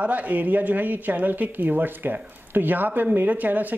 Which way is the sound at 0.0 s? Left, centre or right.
Right.